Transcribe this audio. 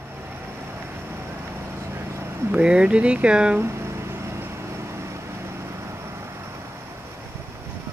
Where did he go?